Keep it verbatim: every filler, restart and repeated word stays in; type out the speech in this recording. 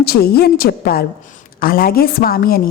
చెయ్యి అని చెప్పారు. అలాగే స్వామి అని.